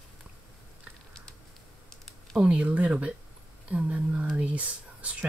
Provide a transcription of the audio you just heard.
Only a little bit. And then these